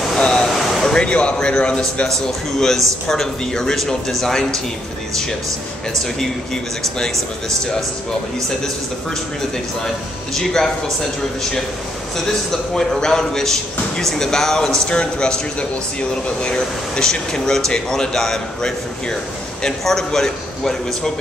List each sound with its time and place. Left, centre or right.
0.2 s a sound: centre
0.6 s a sound: centre
0.9 s a man's voice: left
2.2 s speech: centre
3.7 s speech: centre
6.1 s speech: centre
10.3 s speech: centre
12.2 s speech: centre